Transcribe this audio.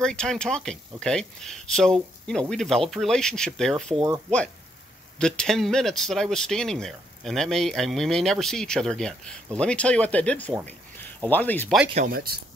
Great time talking, okay? So, you know, we developed a relationship there for what? The 10 minutes that I was standing there. And we may never see each other again. But let me tell you what that did for me. A lot of these bike helmets,